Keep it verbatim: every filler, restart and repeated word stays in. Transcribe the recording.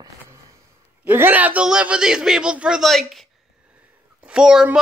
You're gonna have to live with these people for like four months.